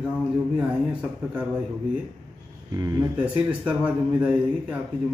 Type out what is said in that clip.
गांव जो भी आएंगे सब पर कार्रवाई होगी। ये तहसील स्तर पर जिम्मेदारी रहेगी कि आपकी।